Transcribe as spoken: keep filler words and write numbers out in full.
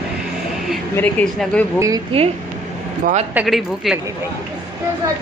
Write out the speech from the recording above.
मेरे कृष्णा को भी भूख हुई थी, बहुत तगड़ी भूख लगी भाई।